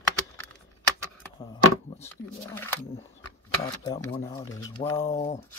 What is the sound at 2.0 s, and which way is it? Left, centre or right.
Speech, centre.